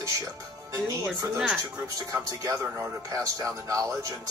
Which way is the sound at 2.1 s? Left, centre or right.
Right.